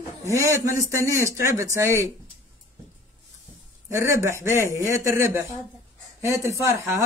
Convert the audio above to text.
هات ما نستناش، تعبت صحيح. الربح باهي، هات الربح، هات الفرحة.